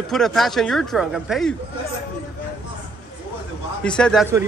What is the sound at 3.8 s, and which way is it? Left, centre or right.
Speech, centre.